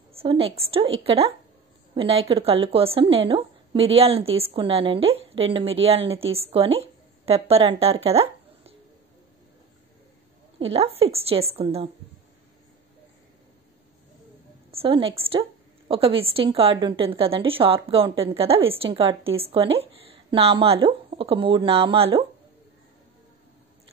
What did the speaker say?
So next ఇక్కడ వినాయకుడి కళ్ళు కోసం నేను మిరియాలను తీసుకున్నానండి. 2 మిరియాలని తీసుకొని పెప్పర్ అంటారు కదా, ఇలా ఫిక్స్ చేసుకుందాం. సో నెక్స్ట్ ఒక విజిటింగ్ కార్డు ఉంటుంది కదండి, షార్ప్గా ఉంటుంది కదా, విజిటింగ్ కార్డు తీసుకొని నామాలు ఒక 3 నామాలు.